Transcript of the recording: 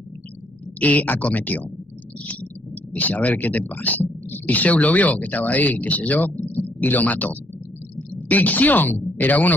Y acometió. Dice, a ver qué te pasa. Y Zeus lo vio, que estaba ahí, qué sé yo, y lo mató. Ixión era uno.